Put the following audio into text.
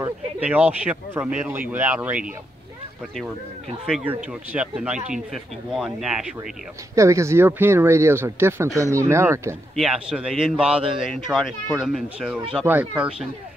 They all shipped from Italy without a radio, but they were configured to accept the 1951 Nash radio. Yeah, because the European radios are different than the American. Yeah, so they didn't bother, they didn't try to put them in, so it was up to the person.